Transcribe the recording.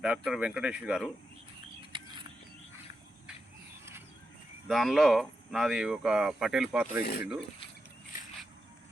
Doctor Venkatesh గారు. దానిలో నాది ఒక పటేల్ పాత్ర ఇచ్చిండు.